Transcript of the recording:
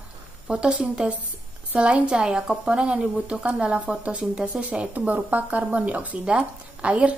Fotosintesis. Selain cahaya, komponen yang dibutuhkan dalam fotosintesis yaitu berupa karbon dioksida, air,